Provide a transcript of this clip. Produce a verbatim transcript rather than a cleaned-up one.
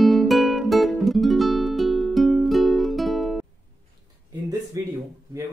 In this video, we are